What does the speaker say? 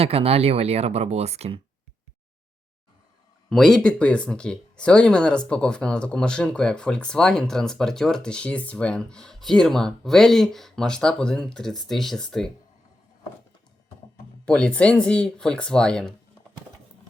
На каналі Валера Барбоскін. Мої підписники, сьогодні в мене розпаковка на таку машинку, як Volkswagen Transporter T6 Van. Фірма Велі, масштаб 1:36. По ліцензії Volkswagen.